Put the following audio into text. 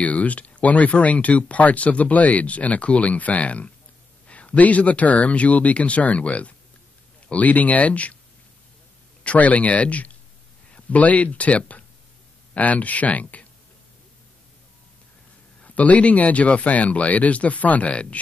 Used when referring to parts of the blades in a cooling fan. These are the terms you will be concerned with: leading edge, trailing edge, blade tip, and shank. The leading edge of a fan blade is the front edge.